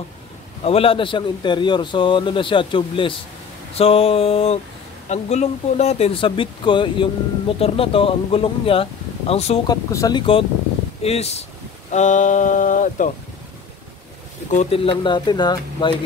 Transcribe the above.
Wala na siyang interior. So ano na siya, tubeless. So ang gulong po natin sa bit ko, yung motor na to, ang gulong niya, ang sukat ko sa likod is ito. Ikutin lang natin ha.